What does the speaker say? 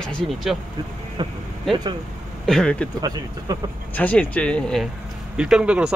자신 있죠? 예? 그쵸. 왜 이렇게 또 자신 있죠. 자신 있지. 예. 일당백으로.